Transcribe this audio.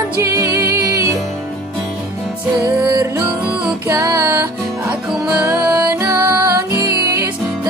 Terluka aku menangis.